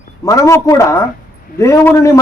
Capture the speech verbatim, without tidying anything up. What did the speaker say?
మనము కూడా దేవునిని.